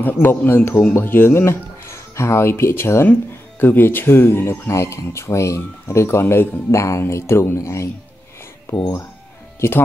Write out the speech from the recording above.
បុកនៅទ្រូងរបស់យើងណា ហើយភាគច្រើនគឺវាឈឺនៅផ្នែកខាងឆ្វេង ឬក៏នៅកណ្ដាលនៃទ្រូងនឹងឯង ព្រោះជាធ